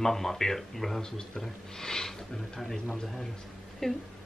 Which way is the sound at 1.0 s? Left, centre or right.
Left.